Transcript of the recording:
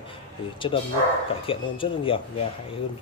Thì chất âm nó cải thiện hơn rất là nhiều, nghe hay hơn.